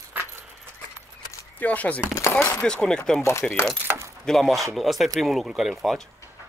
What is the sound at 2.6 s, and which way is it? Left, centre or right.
Speech, centre.